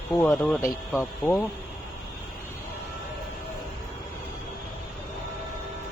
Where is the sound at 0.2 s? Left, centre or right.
Centre.